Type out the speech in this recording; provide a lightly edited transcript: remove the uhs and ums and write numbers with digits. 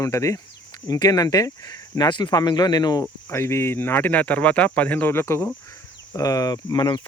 ఉంటుంది. ఇంకేంటంటే న్యాచురల్ ఫార్మింగ్లో నేను ఇవి నాటిన తర్వాత 15 రోజులకు మనం.